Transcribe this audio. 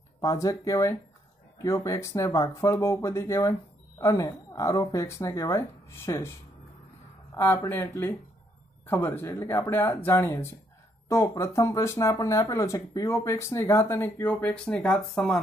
ભાજક કહેવાય, ક્યુ ઓફ એક્સને ભાગફળ બહુપદી કહેવાય અને are of એક્સને કહેવાય શેષ. આ આપણે એટલી ખબર છે, એટલે કે આપણે આ જાણીએ છીએ. તો પ્રથમ પ્રશ્ન આપણને આપેલો છે કે પી ઓફ એક્સની ઘાત અને ક્યુ ઓફ એક્સની ઘાત સમાન.